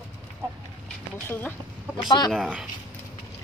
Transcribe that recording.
Busog na. Busog na.